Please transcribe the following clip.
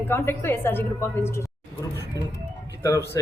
Contact to SRG Group of Institution. Group की तरफ से।